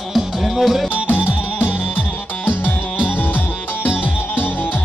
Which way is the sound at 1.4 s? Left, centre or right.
Left.